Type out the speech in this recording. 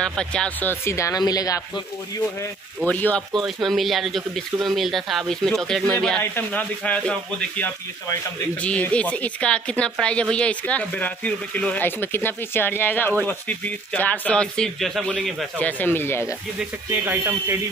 यहाँ पर 480 दाना मिलेगा आपको। ओरियो है, ओरियो आपको इसमें मिल जा रहा है जो कि बिस्कुट में मिलता था, अब इसमें चॉकलेट में भी आइटम ना दिखाया था वो देखिए आप ये सब आइटम देख सकते हैं। इसका कितना प्राइस है भैया? इसका 82 रुपए किलो है। इसमें कितना पीस चढ़ जाएगा? और 480 पीस, 480 जैसा बोलेंगे वैसा जैसे मिल जाएगा। ये देख सकते हैं एक आइटम टेडी।